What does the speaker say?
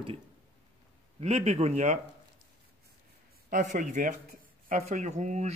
Les bégonias, à feuilles vertes, à feuilles rouges.